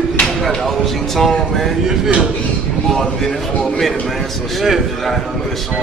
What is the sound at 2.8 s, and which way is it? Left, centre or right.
A man's voice, centre.